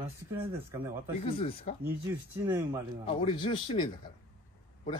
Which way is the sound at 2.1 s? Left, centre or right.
Centre.